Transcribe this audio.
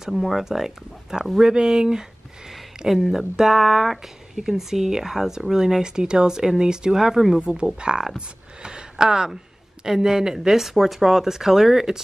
Some more of like that ribbing in the back. You can see it has really nice details, and these do have removable pads. And then this sports bra, this color, it's